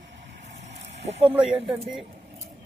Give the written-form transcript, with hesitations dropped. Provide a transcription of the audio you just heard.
కుప్పంలో ఏంటండి?